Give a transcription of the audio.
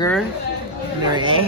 Mary.